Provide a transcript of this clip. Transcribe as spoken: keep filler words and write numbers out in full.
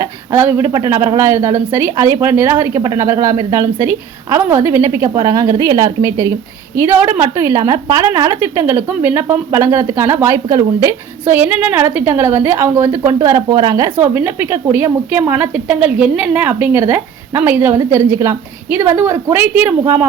அதாவது விடுபட்ட நபர்களாக இருந்தாலும் சரி, அதே போல் நிராகரிக்கப்பட்ட நபர்களாக இருந்தாலும் சரி, அவங்க வந்து விண்ணப்பிக்க போகிறாங்கங்கிறது எல்லாருக்குமே தெரியும். இதோடு மட்டும் இல்லாமல் பல நலத்திட்டங்களுக்கும் விண்ணப்பம் வழங்குறதுக்கான வாய்ப்புகள் உண்டு. ஸோ என்னென்ன நலத்திட்டங்களை வந்து அவங்க வந்து கொண்டு வர போகிறாங்க, ஸோ விண்ணப்பிக்கக்கூடிய முக்கியமான திட்டங்கள் என்னென்ன அப்படிங்கிறத நம்ம இதில் வந்து தெரிஞ்சுக்கலாம். இது வந்து ஒரு குறைதீர் முகாமா.